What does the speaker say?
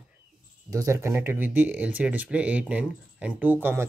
Those are connected with the LCD display 8, 9 and 2,